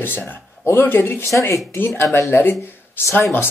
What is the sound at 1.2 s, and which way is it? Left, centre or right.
Speech, left.